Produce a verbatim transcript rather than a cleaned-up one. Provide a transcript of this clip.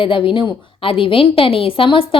వినుము. అది వెంటనే సమస్త.